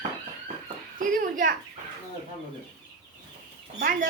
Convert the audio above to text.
কি দি মুরগা? বান্ধ।